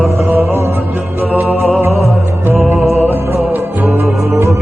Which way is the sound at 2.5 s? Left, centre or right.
Right.